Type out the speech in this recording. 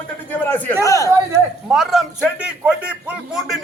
ஜீவராசிகள், மரம், செடி, கொடி, புல், பூண்டு.